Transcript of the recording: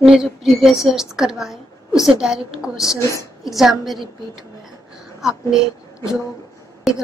आपने जो previous years करवाए उसे direct questions exam में रिपीट हुए हैं। आपने जो।